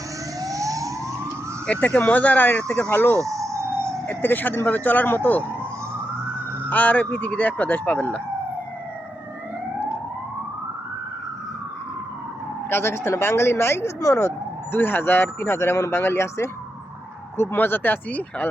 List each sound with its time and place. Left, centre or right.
0.3 s fire engine: right
1.6 s speech: centre
3.2 s emergency vehicle: right
4.0 s speech: left
6.7 s speech: left
12.7 s speech: left
14.8 s speech: left